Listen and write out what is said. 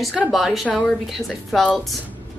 Just got a body shower because I felt